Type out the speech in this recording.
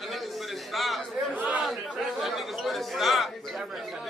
Niggas better stop. Niggas better stop.